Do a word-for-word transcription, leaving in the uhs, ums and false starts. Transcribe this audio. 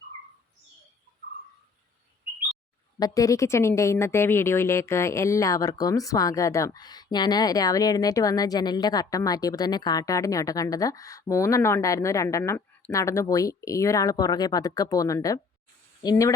ബത്തേരി കിച്ചണിന്റെ ഇന്നത്തെ വീഡിയോയിലേക്ക് എല്ലാവർക്കും സ്വാഗതം. ഞാൻ രാവിലെ എഴുന്നേറ്റ് വന്ന് ജനലിന്റെ കർട്ടൻ മാറ്റിയപ്പോൾ തന്നെ കാട്ടാടിനെ കേട്ടോ കണ്ടത്. മൂന്നെണ്ണം ഉണ്ടായിരുന്നു, രണ്ടെണ്ണം നടന്നു പോയി. ഈ ഒരാൾ പുറകെ പതുക്കെ പോകുന്നുണ്ട്. ഇന്നിവിടെ.